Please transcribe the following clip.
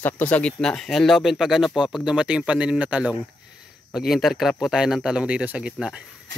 Sakto sa gitna. Yan Loben, pag ano po, pag dumating yung pananim na talong, mag-intercrop po tayo ng talong dito sa gitna.